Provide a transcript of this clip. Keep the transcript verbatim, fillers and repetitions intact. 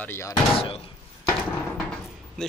Yada yada. So this